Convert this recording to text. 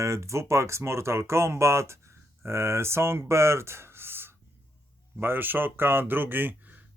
Dwupak z Mortal Kombat, Songbird z Bioshocka, drugi.